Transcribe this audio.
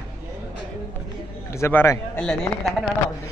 ക്രിസ പറ. അല്ല, നീ എനിക്ക് കണ്ടന്റ് വേണ്ട.